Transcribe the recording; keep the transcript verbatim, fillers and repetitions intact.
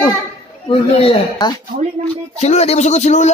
Bugoy ah. Ha? Si Lula, di mo sagot si Lula.